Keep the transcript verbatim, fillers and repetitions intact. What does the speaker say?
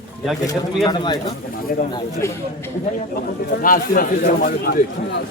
या, या, तुम्ही या.